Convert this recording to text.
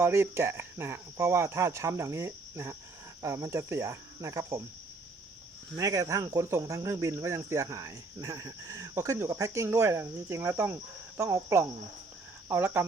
รีบแกะนะฮะเพราะว่าถ้าช้ำอย่างนี้นะฮะมันจะเสียนะครับผม แม้กระทั่งขนส่งทางเครื่องบินก็ยังเสียหายนะฮะก็ขึ้นอยู่กับ packing ด้วยนะจริงๆแล้วต้องเอากล่อง เอาละกำ